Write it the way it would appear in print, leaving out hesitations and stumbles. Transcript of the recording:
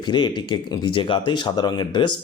ফিরে এটিকে ভিজে গাতেই সাদা রঙের ড্রেস।